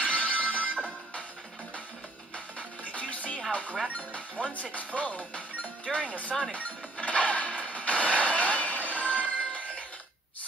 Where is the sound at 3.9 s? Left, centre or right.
Left.